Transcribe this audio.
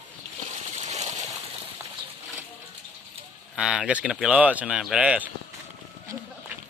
Nah, geus 6 kilo cenah beres.